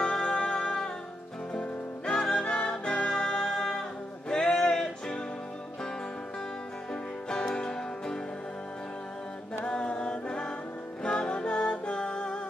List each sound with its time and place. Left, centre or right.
0.0 s music: centre
4.3 s a sound: centre
6.9 s music: centre
9.7 s a capella: left
11.1 s music: left